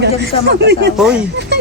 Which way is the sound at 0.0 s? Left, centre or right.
Right.